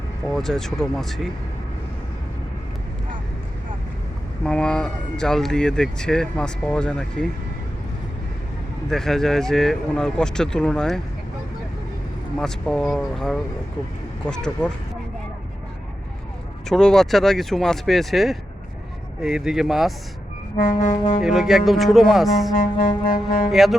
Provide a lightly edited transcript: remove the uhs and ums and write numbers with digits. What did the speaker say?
পাওয়া যায় ছোট মাছই। মামা জাল দিয়ে দেখছে মাছ পাওয়া যায় নাকি। দেখা যায় যে ওনার কষ্টের তুলনায় মাছ পাওয়ার হার খুব কষ্টকর। ছোট বাচ্চারা কিছু মাছ পেয়েছে। এইদিকে মাছ, এগুলো কি একদম ছোট মাছ? এত।